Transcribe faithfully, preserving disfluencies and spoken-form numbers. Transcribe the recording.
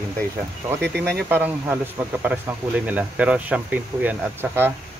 Hintay siya. So kung titingnan nyo, parang halos magkapares ng kulay nila. Pero champagne po yan at saka